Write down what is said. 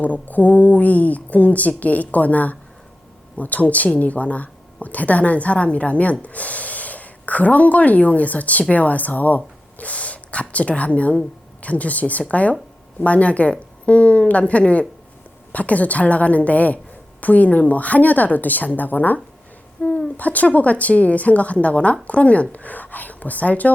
고위 공직에 있거나 뭐 정치인이거나 뭐 대단한 사람이라면 그런 걸 이용해서 집에 와서 갑질을 하면 견딜 수 있을까요? 만약에 남편이 밖에서 잘 나가는데 부인을 뭐 하녀 다루듯이 한다거나 파출부 같이 생각한다거나 그러면 아유, 못 살죠.